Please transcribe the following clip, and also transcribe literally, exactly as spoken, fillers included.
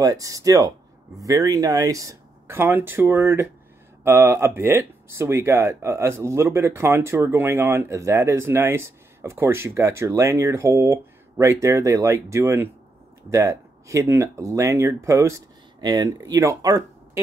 But still, very nice, contoured uh, a bit. So we got a, a little bit of contour going on. That is nice. Of course, you've got your lanyard hole right there. They like doing that hidden lanyard post. And, you know, our